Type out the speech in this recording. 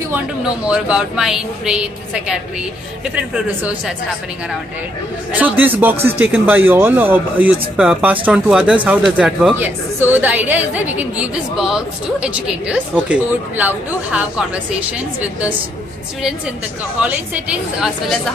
You want to know more about mind, brain, psychiatry, different research that's happening around it. So this box is taken by you all or it's passed on to others? How does that work? Yes. So the idea is that we can give this box to educators who would love to have conversations with the students in the college settings as well as the